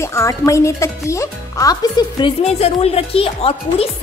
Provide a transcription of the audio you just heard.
8 महीने तक की है। आप इसे फ्रिज में जरूर रखिए और पूरी।